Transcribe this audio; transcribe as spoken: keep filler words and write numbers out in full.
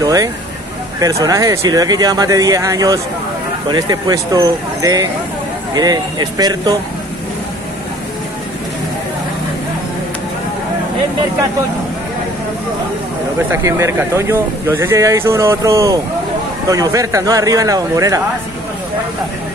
Siloé, personaje de Siloé que lleva más de diez años con este puesto de, mire, experto. En Mercatoño. El hombre está aquí en Mercatoño. Yo sé si ya hizo uno otro Toño Oferta, ¿no? Arriba en la Bombonera. Ah, sí, Toño Oferta.